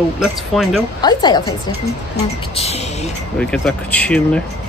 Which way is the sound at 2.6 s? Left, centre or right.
Left.